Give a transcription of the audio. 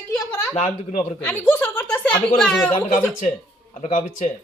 কি অপরাধ? না, আমি তো কোনো অপরাধ করিনি। আমি গোসল করতেছি। আপনি করে গোসল করতেছেন, আপনার গা ভিজছে, আপনার গা ভিজছে।